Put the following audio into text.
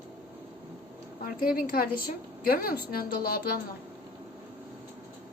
Arkaya bin kardeşim. Görmüyor musun, ön dolu ablan var.